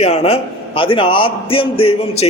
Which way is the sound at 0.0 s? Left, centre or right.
Left.